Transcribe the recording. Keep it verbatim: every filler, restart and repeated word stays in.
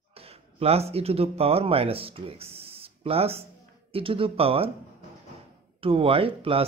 plus e to the power minus two x plus e to the power two y plus.